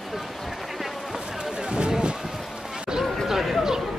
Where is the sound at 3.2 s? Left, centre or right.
Centre.